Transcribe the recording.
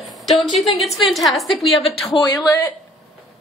Don't you think it's fantastic we have a toilet?